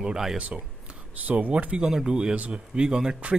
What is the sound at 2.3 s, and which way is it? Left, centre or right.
Speech, right.